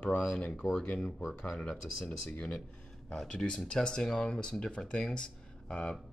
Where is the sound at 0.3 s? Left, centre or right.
Left.